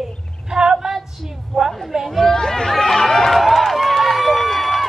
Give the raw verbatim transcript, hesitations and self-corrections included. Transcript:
Paramount Chief Wakumene.